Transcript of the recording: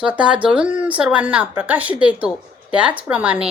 स्वतः जळून सर्वांना प्रकाश देतो, त्याचप्रमाणे.